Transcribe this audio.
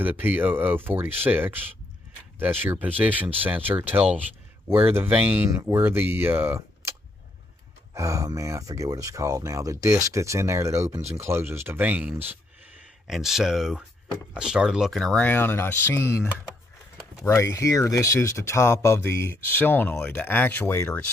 The P0046, that's your position sensor. It tells where the vane, where the, oh man, I forget what it's called now, the disc that's in there that opens and closes the vanes. And so I started looking around and I seen right here, this is the top of the solenoid, the actuator.